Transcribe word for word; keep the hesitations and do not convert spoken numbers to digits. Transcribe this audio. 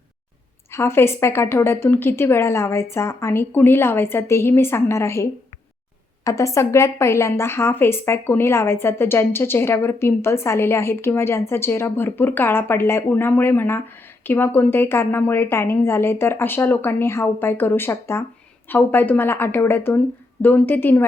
हा face pack आठवड्यातून किती वेळा लावायचा आणि कुणी लावायचा तेही मी सांगणार आहे. आता सगळ्यात पहिल्यांदा हा फेस पॅक कोणी लावायचा, तर ज्यांच्या चेहऱ्यावर पिंपल्स आलेले आहेत किंवा ज्यांचा चेहरा भरपूर काळा पडला आहे, उन्हामुळे म्हणा किंवा कोणत्याही कारणामुळे टॅनिंग झाले, तर अशा लोकांनी हा उपाय करू शकता. हा उपाय तुम्हाला आठवड्यातून दोन ते तीन वेळा.